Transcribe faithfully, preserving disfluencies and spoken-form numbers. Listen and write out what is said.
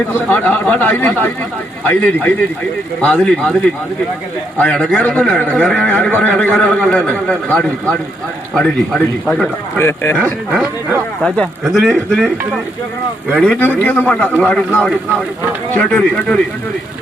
അതിലിരി, അതിലിരി. ആ ഇടകേറൊന്നുമില്ല. ഇടകേറി ഞാൻ പറയാം, ഇടകേറി കണ്ടല്ലേ. ആടി അടിരി അടിരി. എന്തിന് എന്തിന് എണീറ്റ് നിൽക്കൊന്നും വേണ്ട, നിങ്ങൾ ആടി ഇരുന്നാ മതി. ചേട്ടൂരി.